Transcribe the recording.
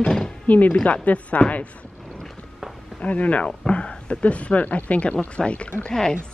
He maybe got this size. I don't know, but this is what I think it looks like.